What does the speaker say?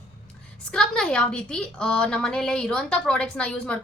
ಸ್ಕ್ರಬ್ನ ಯಾವ ರೀತಿ ನಮ್ಮ ಮನೆಯಲ್ಲೇ ಇರುವಂಥ ಪ್ರಾಡಕ್ಟ್ಸ್ನ ಯೂಸ್ ಮಾಡ್ಕೊಂಡು.